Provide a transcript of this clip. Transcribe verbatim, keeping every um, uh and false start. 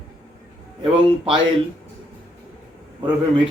এবং পায়েল ওরফে মিঠা।